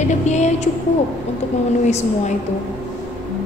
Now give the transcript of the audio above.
Ada biaya cukup untuk memenuhi semua itu.